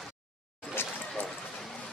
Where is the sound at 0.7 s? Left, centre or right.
Left.